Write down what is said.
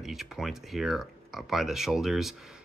Each point here by the shoulders.